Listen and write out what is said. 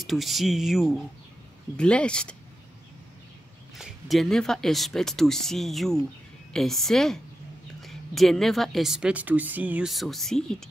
To see you blessed. They never expect to see you excel. They never expect to see you succeed.